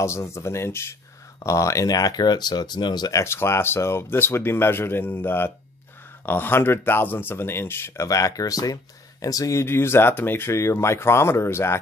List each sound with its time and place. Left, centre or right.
0.0 s speech: left
3.2 s speech: left
8.1 s speech: left